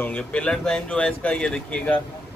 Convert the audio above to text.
होंगे। Pillar design जो है इसका ये देखिएगा।